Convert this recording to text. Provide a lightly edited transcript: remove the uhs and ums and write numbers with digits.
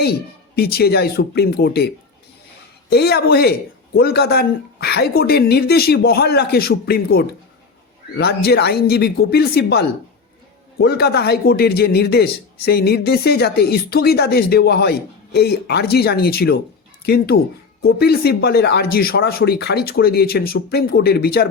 পিছিয়ে যায় সুপ্রিম কোর্টে। এই আবহে কলকাতা হাইকোর্টের নির্দেশই বহাল রাখে সুপ্রিম কোর্ট। রাজ্যের আইনজীবী কপিল সিব্বল কলকাতা হাইকোর্টের যে নির্দেশ, সেই নির্দেশে যাতে স্থগিতাদেশ দেওয়া হয় এই আর্জি জানিয়েছিল, কিন্তু কপিল সিব্বলের আর্জি সরাসরি খারিজ করে দিয়েছেন সুপ্রিম কোর্টের বিচার।